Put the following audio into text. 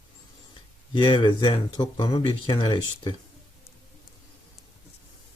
Y ve Z'nin toplamı bir kenara eşitti.